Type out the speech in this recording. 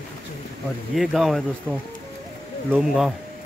और ये गांव है दोस्तों लोम गांव।